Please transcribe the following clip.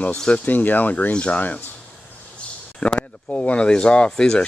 Those 15-gallon green giants. You know, I had to pull one of these off. These are